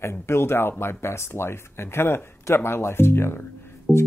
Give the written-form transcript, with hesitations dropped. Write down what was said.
and build out my best life and kind of get my life together.